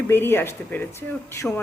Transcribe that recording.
বেরিয়ে আসতে পেরেছে। সময়।